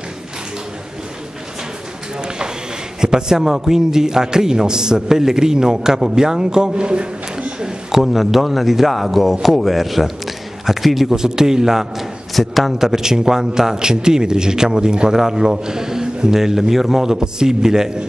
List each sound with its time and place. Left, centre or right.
2.2 s a sound: right
3.0 s a man's voice: centre
7.9 s speech: centre
12.4 s speech: centre
12.7 s a man's voice: centre